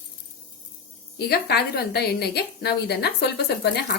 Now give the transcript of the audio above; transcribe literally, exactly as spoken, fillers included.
ಈಗ ಕಾದಿರುವಂತ ಎಣ್ಣೆಗೆ ನಾವು ಇದನ್ನ ಸ್ವಲ್ಪ ಸ್ವಲ್ಪನೇ.